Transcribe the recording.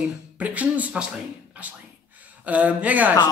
Predictions? Fastlane. Fastlane. Yeah, guys.